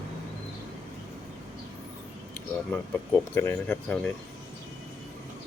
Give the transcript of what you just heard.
เรามาประกบกันเลยนะครับคราวนี้